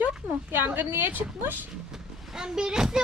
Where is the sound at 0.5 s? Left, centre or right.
Right.